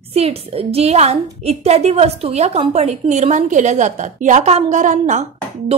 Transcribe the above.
Seats, जियान इत्यादी वस्तू या कंपनीत निर्माण केल्या जातात. या कामगारांना.